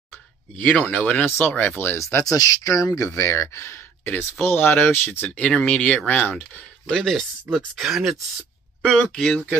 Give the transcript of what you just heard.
You don't know what an assault rifle is. That's a Sturmgewehr. It is full auto, shoots an intermediate round. Look at this. Looks kind of spooky.